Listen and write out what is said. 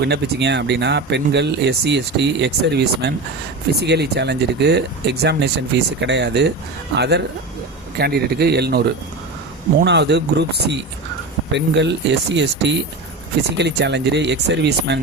விண்ணப்பிச்சிங்க அப்படின்னா பெண்கள், SC, ST, ex serviceman, physically சேலஞ்சுக்கு examination fees கிடையாது. அதர் கேண்டிடேட்டுக்கு 700. மூணாவது குரூப் சி, பெண்கள், SC, ST, physically challenged, ex serviceman.